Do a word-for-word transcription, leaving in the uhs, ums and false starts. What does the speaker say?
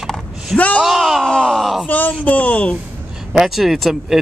No! Oh! Fumble! Actually, it's a.